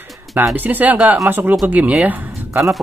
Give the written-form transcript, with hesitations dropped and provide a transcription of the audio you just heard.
Nah, di sini saya nggak masuk dulu ke gamenya ya, karena